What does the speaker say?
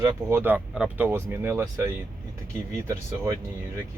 Вже погода раптово змінилася, і такий вітер сьогодні, і вже якийсь.